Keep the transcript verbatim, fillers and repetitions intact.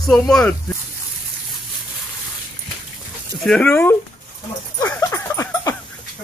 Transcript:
So much. Tienu?